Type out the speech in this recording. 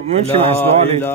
مشي مع سلالي.